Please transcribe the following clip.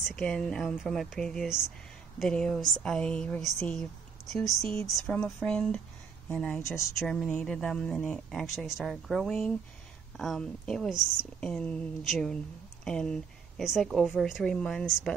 Again, from my previous videos, I received 2 seeds from a friend and I just germinated them and it actually started growing. It was in June and it's like over 3 months, but